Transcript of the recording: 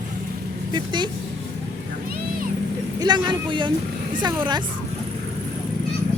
50? Ilang ano po yun? Isang oras?